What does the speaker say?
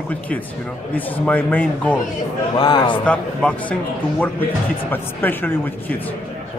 With kids, you know, this is my main goal. Wow. I stopped boxing to work with kids, but especially with kids.